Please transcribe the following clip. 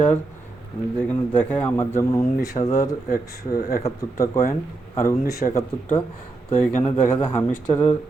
যেখানে দেখায় আমার যেমন 19,171টা কয়েন আর 1971টা। তো এখানে দেখা যায় হামস্টারের।